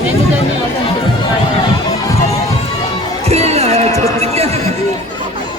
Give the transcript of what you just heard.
매니저님 어서 들으세요. 큰일 나요. 저 뜯겨.